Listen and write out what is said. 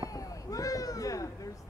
Yeah, there's.